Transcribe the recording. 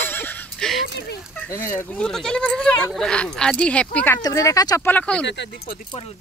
ଆଜି ହ୍ୟାପି କାର୍ତ୍ତିକ। ଦେଖା, ଚପଲ ଖୋଲୁ। ଦୀପ।